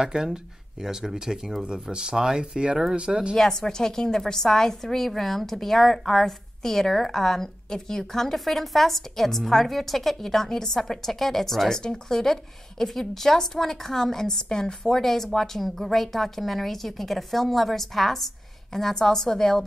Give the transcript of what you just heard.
2nd. You guys are going to be taking over the Versailles Theater, is it? Yes, we're taking the Versailles 3 room to be our theater. If you come to FreedomFest, it's part of your ticket. You don't need a separate ticket. It's just included. If you just want to come and spend 4 days watching great documentaries, you can get a Film Lovers Pass, and that's also available.